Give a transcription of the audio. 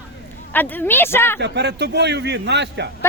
А Міша! Настя, перед тобою він, Настя!